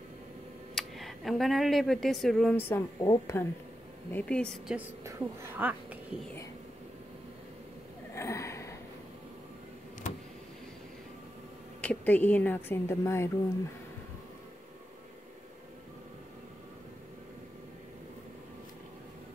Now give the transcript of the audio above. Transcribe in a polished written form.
I'm gonna leave this room some open. Maybe it's just too hot here. Keep the Inox in my room.